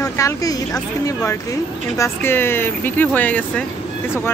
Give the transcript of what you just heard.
কালকে ঈদ, আজকে নিবো আর কি, কিন্তু আজকে বিক্রি হয়ে গেছে, কিছু করার।